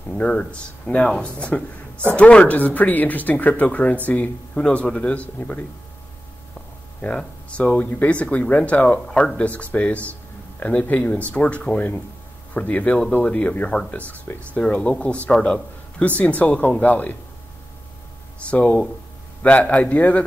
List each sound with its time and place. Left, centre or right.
0.1 s speech: centre
7.0 s a man's voice: centre
18.4 s speech: centre